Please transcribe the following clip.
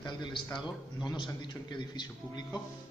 Del Estado, no nos han dicho en qué edificio público.